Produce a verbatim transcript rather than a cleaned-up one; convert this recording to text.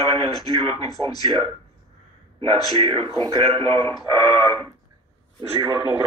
Životnih funkcija. Znači, konkretno, a, životno.